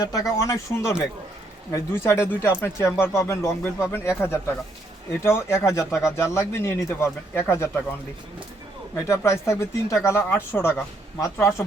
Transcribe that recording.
টাকা। অনেক সুন্দর ব্যাগ। এই দুই সাইডে দুইটা আপনার চেম্বার পাবেন, লং বেল পাবেন, 1000 টাকা। এটাও 1000 টাকা, যার লাগবে নিয়ে নিতে পারবেন, 1000 টাকা অনলি। এটা প্রাইস থাকবে তিনটা কালার 800 টাকা, মাত্র 800।